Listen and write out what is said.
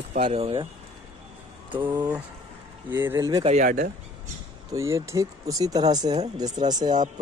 पा रहे होंगे। तो ये रेलवे का यार्ड है, तो ये ठीक उसी तरह से है जिस तरह से आप।